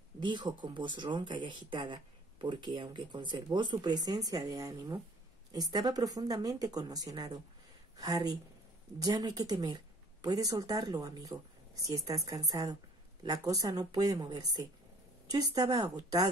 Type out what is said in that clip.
Dijo con voz ronca y agitada, porque aunque conservó su presencia de ánimo, estaba profundamente conmocionado. Harry, ya no hay que temer. Puedes soltarlo, amigo, si estás cansado. La cosa no puede moverse. Yo estaba agotado.